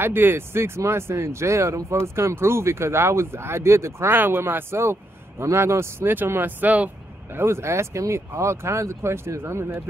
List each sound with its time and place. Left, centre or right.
0.0 s speech: right
4.1 s speech: right
6.6 s speech: right
7.3 s speech: right